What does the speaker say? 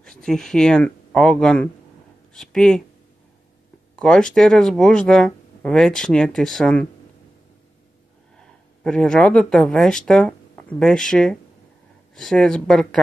Стихиен огън, спи, кой ще разбужда вечния ти сън? Природата веща беше се сбъркала.